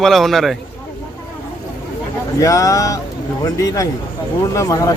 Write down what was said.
मला होणार आहे. या भिवंडी नाही, पूर्ण महाराष्ट्र.